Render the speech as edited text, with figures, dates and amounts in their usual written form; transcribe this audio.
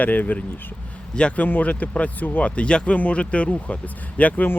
Вірніше. Як ви можете працювати, як ви можете рухатись, як ви